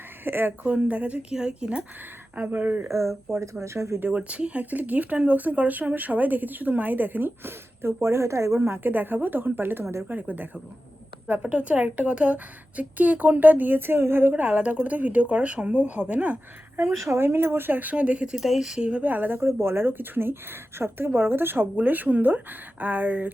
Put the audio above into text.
এখন দেখা যাক কী হয় কি না। আবার পরে তোমাদের সঙ্গে ভিডিও করছি। Actually gift unboxing করার সময় আমরা সবাই দেখেছি, শুধু মাই দেখেনি। তো পরে হয়তো আরেকবার মাকে দেখাবো, তখন পারলে তোমাদেরকে আরেকবার দেখাবো। ব্যাপারটা হচ্ছে আরেকটা কথা যে কে কোনটা দিয়েছে ওইভাবে করে আলাদা করে তো ভিডিও করা সম্ভব হবে না। আর আমরা সবাই মিলে বসে একসঙ্গে দেখেছি, তাই সেইভাবে আলাদা করে বলারও কিছু নেই। সব থেকে বড় কথা সবগুলোই সুন্দর। আর।